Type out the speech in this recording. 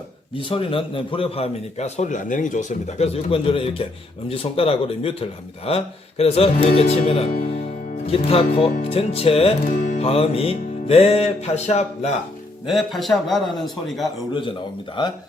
미 소리는 불협화음이니까 소리를 안 내는 게 좋습니다. 그래서 6번 줄은 이렇게 엄지손가락으로 mute를 합니다. 그래서 이렇게 치면은 기타 전체 화음이 레 파샵 라, 레 파샵 라라는 소리가 어우러져 나옵니다.